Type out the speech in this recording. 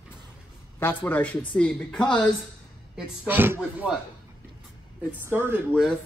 That's what I should see, because it started with what? It started with